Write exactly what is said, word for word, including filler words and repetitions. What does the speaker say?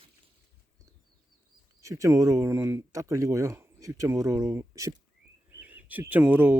십 점 오 로우는 딱 걸리고요. 십 점 오 로우, 십, 십 점 오 로우.